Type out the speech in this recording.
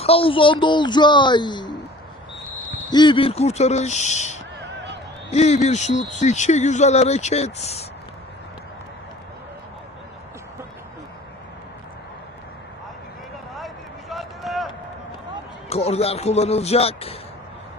Uzandı Olcay. İyi bir kurtarış. İyi bir şut. İki güzel hareket. Korner kullanılacak.